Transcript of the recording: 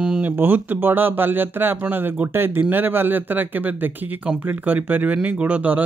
ବହୁତ ବଡ଼ ବାଲିଯାତ୍ରା। ଆପଣ ଗୋଟାଏ ଦିନରେ ବାଲିଯାତ୍ରା କେବେ ଦେଖିକି କମ୍ପ୍ଲିଟ୍ କରିପାରିବେନି, ଗୋଡ଼ ଦରଜ।